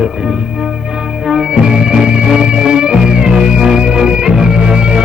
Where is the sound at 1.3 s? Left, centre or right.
Right.